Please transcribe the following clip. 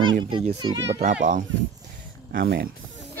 នាមព្រះយេស៊ូវជាបុត្រាព្រះអង្គអាមែន។